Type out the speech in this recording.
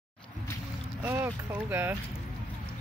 Oh, Koga.